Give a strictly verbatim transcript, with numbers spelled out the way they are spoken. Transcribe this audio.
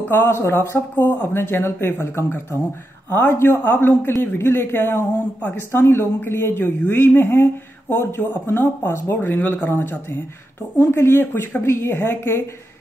वकास और आप सबको अपने चैनल पे welcome करता हूं। आज जो आप लोगों के लिए वीडियो लेके आया हूं, पाकिस्तानी लोगों के लिए जो U A E में हैं और जो अपना पासपोर्ट रिन्यूअल कराना चाहते हैं, तो उनके लिए खुशखबरी ये है कि।